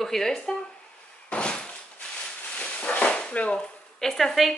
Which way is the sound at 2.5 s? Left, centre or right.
Left.